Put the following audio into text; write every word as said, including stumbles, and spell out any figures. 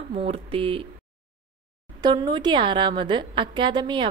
Murthy. തൊണ്ണൂറ്റിയാറാമത് academy.